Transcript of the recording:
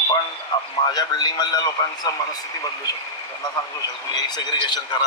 पण माझ्या बिल्डिंगमधल्या लोकांचं मनस्थिती बदलू शकतो, त्यांना सांगू शकतो की सेग्रिगेशन करा.